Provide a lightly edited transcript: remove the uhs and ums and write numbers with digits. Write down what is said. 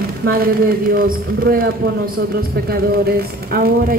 Madre de Dios, ruega por nosotros pecadores, ahora